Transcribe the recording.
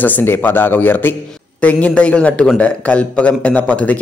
എസിന്റെ പതാക ഉയർത്തി. തെങ്ങിൻ തൈകൾ നട്ടുകൊണ്ട് കൽപ്പകം എന്ന പദ്ധതിക്ക്.